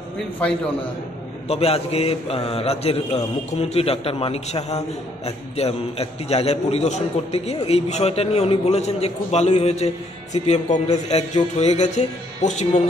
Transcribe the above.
We'll fight on. তবে আজকে রাজ্যের মুখ্যমন্ত্রী ডাক্তার মানিক সাহা একটি জায়গায় পরিদর্শন করতে গিয়ে এই বিষয়টা নিয়ে উনি বলেছেন যে খুব ভালোই হয়েছে, সিপিএম কংগ্রেস একজোট হয়ে গেছে, পশ্চিমবঙ্গ।